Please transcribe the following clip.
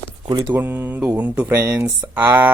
ಕುಳಿತುಕೊಂಡು ಉಂಟು ಫ್ರೆಂಡ್ಸ್.